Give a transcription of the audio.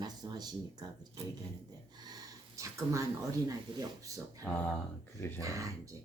말씀하시니까 그렇게 얘기하는데 자꾸만 어린아이들이 없어. 별로. 아, 그러셔요. 다 이제.